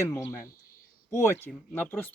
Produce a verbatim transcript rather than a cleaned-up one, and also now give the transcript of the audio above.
Момент. Потім на